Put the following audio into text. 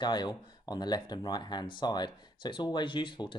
Scale on the left and right hand side. So it's always useful to